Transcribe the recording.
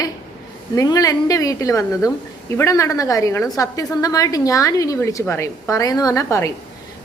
നിങ്ങൾ എന്റെ വീട്ടിൽ വന്നതും ഇവിടെ നടന്ന കാര്യങ്ങളും സത്യസന്ധമായിട്ട് ഞാനും ഇനി വിളിച്ച് പറയും. പറയുമെന്ന് പറഞ്ഞാൽ പറയും.